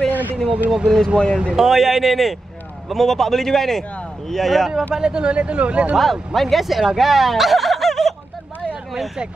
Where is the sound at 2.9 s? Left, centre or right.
Centre.